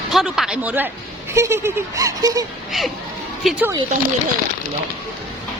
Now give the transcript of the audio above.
พ่อดูปากไอโมด้วย ทิชชู่อยู่ตรงมือเธออะ แล้ว